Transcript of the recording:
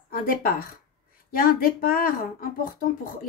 Un départ. Il y a un départ important pour